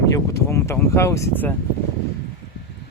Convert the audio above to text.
Є в кутовому таунхаусі. Це.